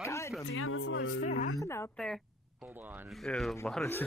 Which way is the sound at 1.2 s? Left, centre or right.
Left.